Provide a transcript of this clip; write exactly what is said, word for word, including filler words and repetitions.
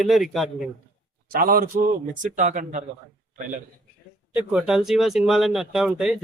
రికార్డులు. చాలా వరకు మిక్స్డ్ టాక్ అంటున్నారు కదా ట్రైలర్. అంటే కొరటాల శివ సినిమాలన్నీ అట్టా ఉంటాయి.